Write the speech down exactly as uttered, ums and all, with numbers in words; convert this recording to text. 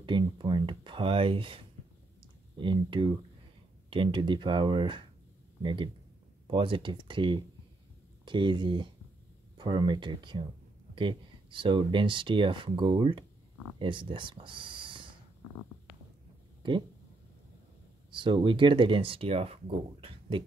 fourteen point five into ten to the power negative positive three kilograms per meter cube. Okay, so density of gold is this much. Okay, so we get the density of gold. The